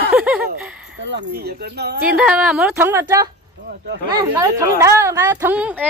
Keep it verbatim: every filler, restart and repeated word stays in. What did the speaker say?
Chín thôi mà muốn thống là cho. Nè, nó thống đó, nó thống.